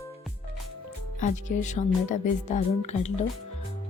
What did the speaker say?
আজকের সন্ধ্যাটা বেশ দারুণ কাটলো।